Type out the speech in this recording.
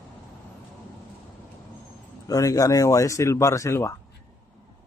Kani kani way silver silva.